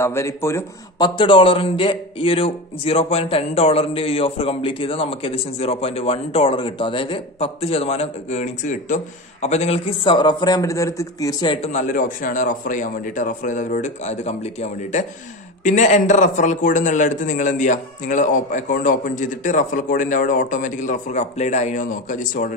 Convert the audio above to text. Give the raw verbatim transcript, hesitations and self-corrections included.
അവരിപ്പോ ഒരു പത്ത് ഡോളറിന്റെ ഈ ഒരു zero point ten ഡോളറിന്റെ ഈ ഓഫർ കംപ്ലീറ്റ് ചെയ്താൽ നമുക്ക് ഏകദേശം zero point one dollar കിട്ടും. അതായത് പത്ത് ശതമാനം ഏണിങ്സ് കിട്ടും. അപ്പൊ നിങ്ങൾക്ക് റെഫർ ചെയ്യാൻ പറ്റുന്നവർ തീർച്ചയായിട്ടും നല്ലൊരു ഓപ്ഷനാണ് റെഫർ ചെയ്യാൻ വേണ്ടിയിട്ട്, റെഫർ ചെയ്തവരോട് അത് കംപ്ലീറ്റ് ചെയ്യാൻ വേണ്ടിയിട്ട്. പിന്നെ എന്റെ റെഫറൽ കോഡ് എന്നുള്ളിടത്ത് നിങ്ങൾ എന്ത് ചെയ്യുക, നിങ്ങൾ അക്കൗണ്ട് ഓപ്പൺ ചെയ്തിട്ട് റെഫറൽ കോഡിന്റെ അവിടെ automatically refer applied ആയിനോ നോക്കുക. Just already.